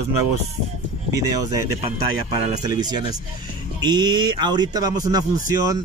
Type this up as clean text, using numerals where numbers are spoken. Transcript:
Nuevos videos de pantalla para las televisiones. Y ahorita vamos a una función.